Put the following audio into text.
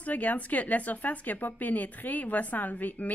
Là, regarde, la surface qui n'a pas pénétré va s'enlever. Mais